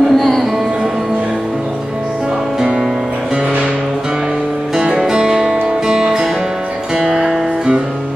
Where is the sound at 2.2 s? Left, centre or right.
Right.